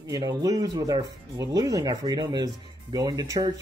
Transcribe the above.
lose with losing our freedom is going to church.